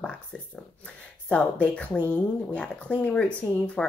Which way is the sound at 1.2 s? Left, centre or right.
Left.